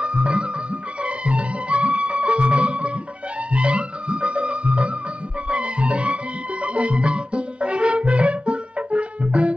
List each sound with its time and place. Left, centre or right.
0.0 s music: right